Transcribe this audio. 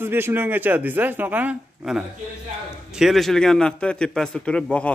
35 milliongacha dedingiz, shunaqami? Mana. Kelishilgan narxda tepasida turib baho.